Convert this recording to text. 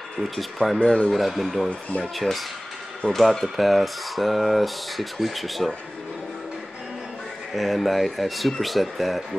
which is primarily what I've been doing for my chest for about the past 6 weeks or so. And I superset that